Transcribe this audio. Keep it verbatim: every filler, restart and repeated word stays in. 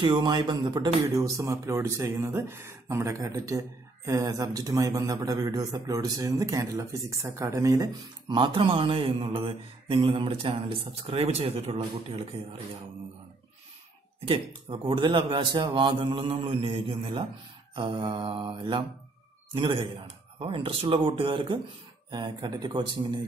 വിഷയവുമായി ബന്ധപ്പെട്ട വീഡിയോസും അപ്ലോഡ് ചെയ്യുന്നത്, നമ്മുടെ കേട്ടറ്റ് സബ്ജക്റ്റുമായി ബന്ധപ്പെട്ട വീഡിയോസ് അപ്ലോഡ് ചെയ്യുന്നത് കേരള ഫിസിക്സ് അക്കാഡമിയിലെ മാത്രമാണ് എന്നുള്ളത് നിങ്ങൾ നമ്മുടെ ചാനൽ സബ്സ്ക്രൈബ് ചെയ്തിട്ടുള്ള കുട്ടികൾക്ക് അറിയാവുന്നതാണ്. ഓക്കെ, അപ്പോൾ കൂടുതൽ അവകാശവാദങ്ങളൊന്നും നമ്മൾ ഉന്നയിക്കുന്നില്ല, എല്ലാം നിങ്ങളുടെ കയ്യിലാണ്. അപ്പോൾ ഇൻട്രസ്റ്റ് ഉള്ള കൂട്ടുകാർക്ക് കേട്ടറ്റ് കോച്ചിങ്ങിന്.